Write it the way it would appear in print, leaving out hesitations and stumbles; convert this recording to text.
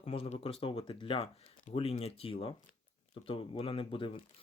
Можна використовувати для гоління тіла, тобто вона не буде.